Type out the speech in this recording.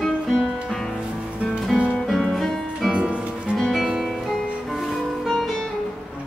(no speech)